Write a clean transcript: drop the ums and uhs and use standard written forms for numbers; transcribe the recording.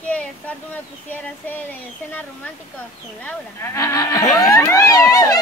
Que Estuardo me pusiera a hacer escenas románticas con Laura.